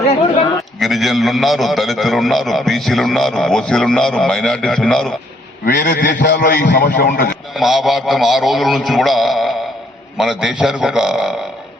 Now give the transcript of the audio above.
గిరిజనులు ఉన్నారు, దళితులు ఉన్నారు, బీసీలు ఉన్నారు, ఓసీలు ఉన్నారు, మైనార్టీస్ ఉన్నారు. వేరే దేశాల్లో ఈ సమస్య ఉంటుంది. మహాభారతం ఆ రోజుల నుంచి కూడా మన దేశానికి ఒక